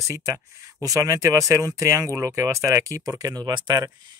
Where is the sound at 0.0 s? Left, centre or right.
Right.